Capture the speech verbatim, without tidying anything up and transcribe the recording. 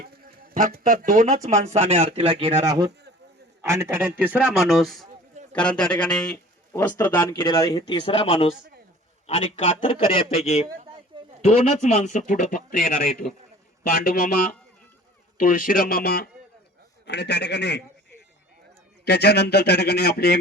फक्त दोनच माणसं आम्ही आरतीला घेणार आहोत आणि त्या ठिकाणी तिसरा माणूस, कारण त्या ठिकाणी वस्त्रदान केलेला आहे, हे तिसरा माणूस आणि कातरकर यापैकी दोनच माणसं पुढे फक्त येणार आहेत. पांडू मामा, तुळशीराम मामा आणि त्या ठिकाणी त्याच्यानंतर त्या ठिकाणी आपले.